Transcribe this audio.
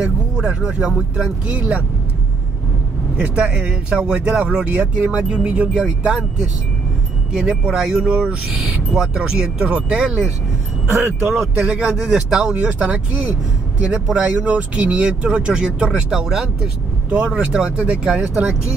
Segura, es una ciudad muy tranquila. El Southwest de la Florida tiene más de 1 millón de habitantes, tiene por ahí unos 400 hoteles, todos los hoteles grandes de Estados Unidos están aquí, tiene por ahí unos 500, 800 restaurantes, todos los restaurantes de cadena están aquí.